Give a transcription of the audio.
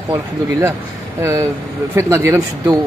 والحمد لله الفطنة ديالهم شدوا.